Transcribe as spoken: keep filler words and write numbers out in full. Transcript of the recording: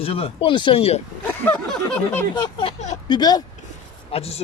Acılı. Onu sen ye. Biber? Acısı.